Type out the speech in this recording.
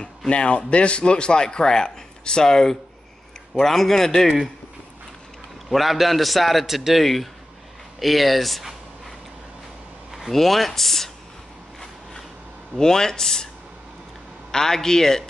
Now, this looks like crap. So what I'm gonna do, what I've done decided to do is once I get